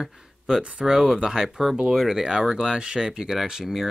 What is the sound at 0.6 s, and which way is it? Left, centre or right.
Speech, right.